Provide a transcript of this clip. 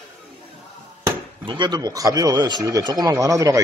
무게도 뭐 가벼워요. 주육에 조그만 거 하나 들어가.